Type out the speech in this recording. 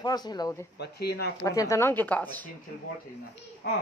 First hi lou di. Pathen a Pathen toh nang kikah. Pathen thilbol theina.